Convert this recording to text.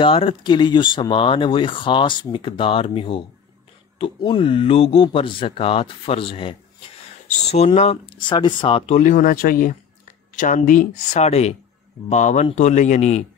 तिजारत के लिए जो सामान है वो एक ख़ास मिकदार में हो तो उन लोगों पर ज़कात फ़र्ज़ है। सोना 7.5 तोले होना चाहिए, चांदी 52.5 तोले यानी।